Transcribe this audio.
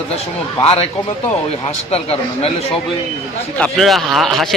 যে সময় বাড়ে কমে তো ওই হাঁসটার কারণে, নাহলে সবই। আপনারা হাঁসের।